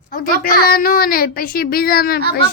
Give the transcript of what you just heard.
સૌથી પહેલાનું અને પછી બીજાનું, પછી.